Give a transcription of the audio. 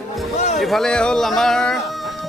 এইফালে হ'ল আমাৰ।